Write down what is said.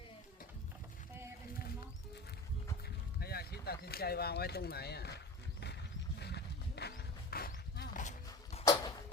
แปลเป็นเงินเนาะ ให้ยาชิตัดสินใจวางไว้ตรงไหนอ่ะ อ้าว